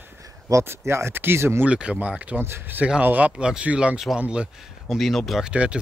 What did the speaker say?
Wat, ja, het kiezen moeilijker maakt, want ze gaan al rap langs u langs wandelen om die opdracht uit te